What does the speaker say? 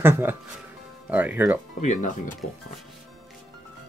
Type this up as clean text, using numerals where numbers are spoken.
Alright, here we go. Hope we get nothing this pull. All right.